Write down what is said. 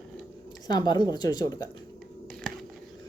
സാമ്പാറും കുറച്ച് ഒഴിച്ച് കൊടുക്കാം.